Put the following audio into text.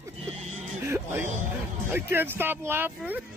I can't stop laughing.